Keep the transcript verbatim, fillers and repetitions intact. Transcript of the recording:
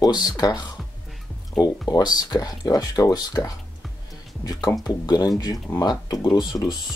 Oscar, ou Oscar, eu acho que é Oscar, de Campo Grande, Mato Grosso do Sul.